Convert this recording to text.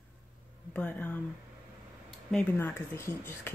But maybe not because the heat just